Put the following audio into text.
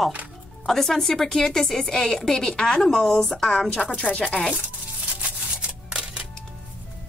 Oh, this one's super cute. This is a Baby Animals Chocolate Treasure egg.